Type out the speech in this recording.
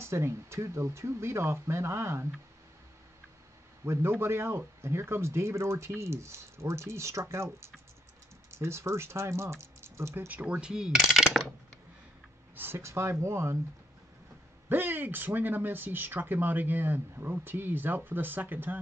Inning, the two leadoff men on with nobody out. And here comes David Ortiz. Ortiz struck out his first time up. The pitch to Ortiz. 6-5-1. Big swing and a miss. He struck him out again. Ortiz out for the second time.